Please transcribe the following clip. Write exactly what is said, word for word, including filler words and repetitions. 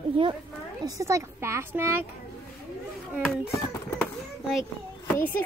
You, it's just like a fast mag, and like basically.